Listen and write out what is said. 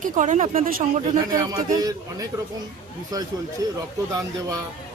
কি করেন আপনাদের সংগঠনের এখানে তরফ থেকে? আমাদের অনেক রকম বিষয় চলছে, রক্তদান দেওয়া,